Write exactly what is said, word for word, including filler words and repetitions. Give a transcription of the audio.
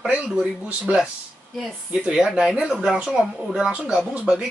April dua ribu sebelas. Yes. Gitu ya. Nah, ini udah langsung udah langsung gabung sebagai